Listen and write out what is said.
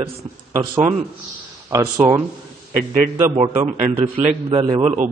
Are shown at the bottom and reflect the level of.